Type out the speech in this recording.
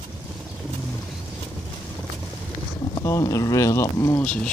Along the rail up Moses.